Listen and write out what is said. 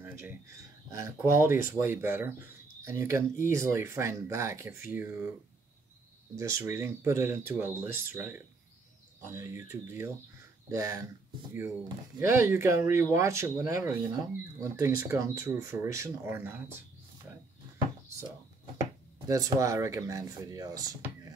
Energy, and quality is way better, and you can easily find back if you this reading, put it into a list, right, on your YouTube deal, then you can rewatch it whenever, you know, when things come to fruition or not, right? So that's why I recommend videos. Yeah.